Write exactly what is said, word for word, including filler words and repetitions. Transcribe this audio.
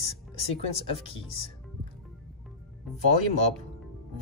Sequence of keys. Volume up,